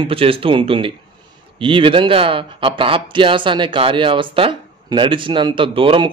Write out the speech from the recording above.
చేస్తూ ఉంటుంది. ఈ విధంగా ఆ ప్రాప్త్యాస అనే కార్యావస్థ నడిచినంత దూరం.